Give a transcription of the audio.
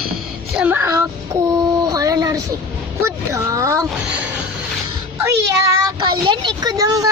Sama aku, kalian harus ikut dong. Oh iya, kalian ikut dong.